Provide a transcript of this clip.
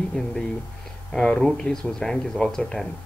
in the root list whose rank is also 10.